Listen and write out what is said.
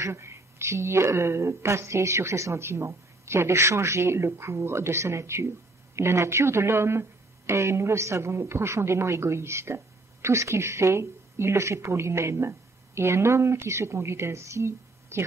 Qui passait sur ses sentiments, qui avait changé le cours de sa nature. La nature de l'homme est, nous le savons, profondément égoïste. Tout ce qu'il fait, il le fait pour lui-même. Et un homme qui se conduit ainsi, qui